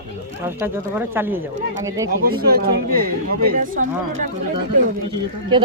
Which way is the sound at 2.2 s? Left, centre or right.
Right.